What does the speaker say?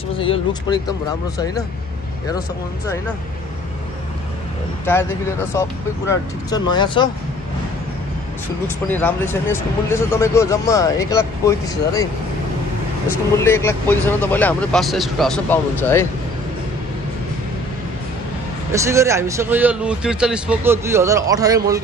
यो लुक्स पनि एकदम राम्रो छ हैन, हेर्न सक्नुहुन्छ हैन। टायरदेखि लिएर सबै कुरा ठिक छ, नयाँ छ। यसको लुक्स पनि राम्रै छ हैन। यसको मूल्य छ तपाईँको जम्मा 1,35,000 है। यसको मूल्य 1,35,000 तपाईँले हाम्रो बादशाह स्कुटर हाउसमा पाउनुहुन्छ है। यसै गरी हामीसँग यो लु 43 पोको 2018 मोडलको।